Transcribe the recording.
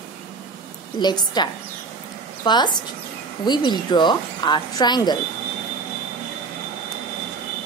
Let's start. First, we will draw a triangle.